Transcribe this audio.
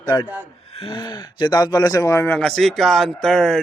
Third. Shout out pala sa mga second, third.